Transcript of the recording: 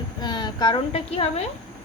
কারণটা কি হবে?